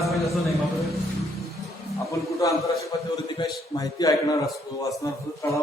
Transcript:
पाहिजे असं नाही, मात्र आपण कुठं आंतरराष्ट्रीय पातळीवरती काय माहिती ऐकणार असतो, वाचणार असतो, कळावं.